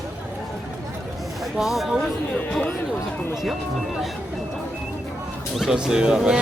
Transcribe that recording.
와, 박원순이 오셨던 곳이요? 어서 오세요.